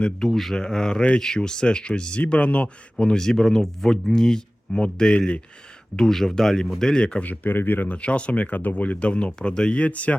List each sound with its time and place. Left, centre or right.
0.0 s speech: centre; by 2.6 s left
3.0 s speech: centre
6.0 s speech: centre
7.3 s speech: left
7.9 s speech: left